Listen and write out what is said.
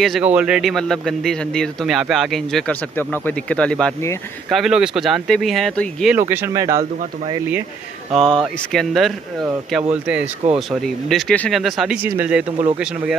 ये जगह ऑलरेडी मतलब गंदी संदी है, तो तुम यहाँ पे आके एंजॉय कर सकते हो अपना, कोई दिक्कत वाली बात नहीं है। काफ़ी लोग इसको जानते भी हैं। तो ये लोकेशन मैं डाल दूंगा तुम्हारे लिए इसके अंदर क्या बोलते हैं इसको, सॉरी डिस्क्रिप्शन के अंदर सारी चीज़ मिल जाएगी तुमको, लोकेशन वगैरह।